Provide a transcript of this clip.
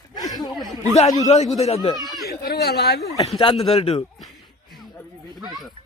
চাঁদ ধর একটু।